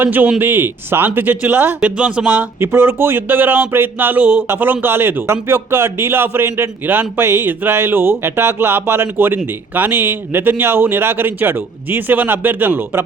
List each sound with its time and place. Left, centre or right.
0.0 s a man's voice: right
4.2 s speech: right
4.4 s a man's voice: right